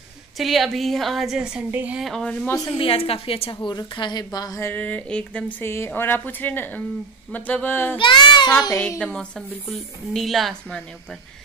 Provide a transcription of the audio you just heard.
चलिए अभी आज संडे है और मौसम भी आज काफ़ी अच्छा हो रखा है बाहर एकदम से। और आप पूछ रहे ना, मतलब साफ है एकदम मौसम, बिल्कुल नीला आसमान है ऊपर।